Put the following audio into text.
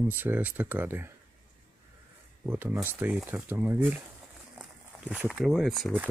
Функция эстакады. Вот у нас стоит автомобиль. То есть открывается вот.